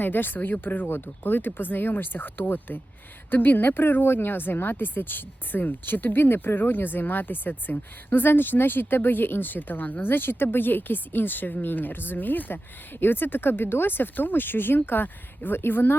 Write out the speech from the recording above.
Знайдеш свою природу, коли ти познайомишся, хто ти. Тобі неприродньо займатися цим, чи тобі неприродньо займатися цим. Ну, значить, в тебе є інший талант, ну, значить, в тебе є якесь інше вміння, розумієте? І оце така бідося в тому, що жінка, і вона.